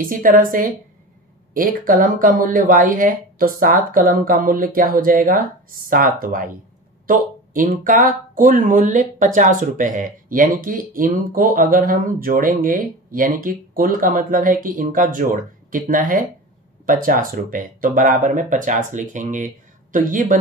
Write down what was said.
इसी तरह से एक कलम का मूल्य y है तो 7 कलम का मूल्य क्या हो जाएगा, 7y। तो इनका कुल मूल्य 50 रुपए है, यानी कि इनको अगर हम जोड़ेंगे, यानी कि कुल का मतलब है कि इनका जोड़ कितना है, 50 रुपए, तो बराबर में 50 लिखेंगे। तो ये बन